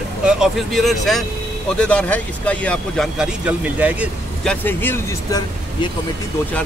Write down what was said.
Office बीयरर्स हैं, ओहदेदार है, इसका ये आपको जानकारी जल्द मिल जाएगी जैसे ही रजिस्टर ये कमेटी 2-4।